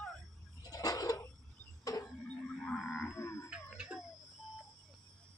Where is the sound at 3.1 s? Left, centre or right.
Left.